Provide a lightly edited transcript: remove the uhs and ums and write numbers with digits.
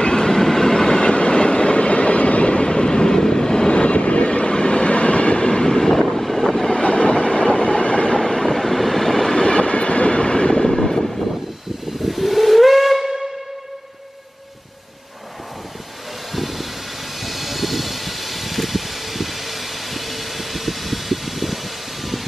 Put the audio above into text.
(no speech)